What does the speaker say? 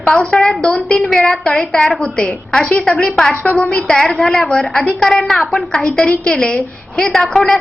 पावसाळ्यात 2-3 वेळा तळे तयार होते. अशी सगळी पार्श्वभूमी तयार झाल्यावर अधिकाऱ्यांना आपण काहीतरी केले हे दाखवण्यासाठी.